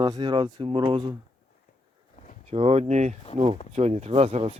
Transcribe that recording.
15 градусів морозу. Сьогодні, ну, сьогодні 13 градусів.